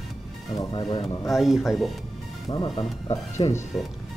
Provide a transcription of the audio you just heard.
あ、まあ、ファイブやな。あ、いいファイボ。まあまあかな。あ、チェンジしそう。